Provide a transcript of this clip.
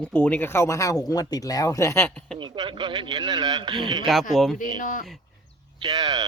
ปู่นี่ก็เข้ามาห้าหกงวดติดแล้วนะฮะ ก็เห็นเห็นนั่นแหละ ครับผม อยู่เด้เนาะ จ้า